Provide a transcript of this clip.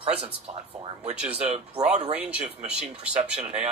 Presence platform, which is a broad range of machine perception and AI.